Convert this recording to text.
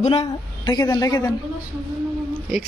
না, রেখে দেন, রেখে দেন।